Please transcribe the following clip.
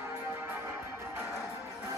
(no speech)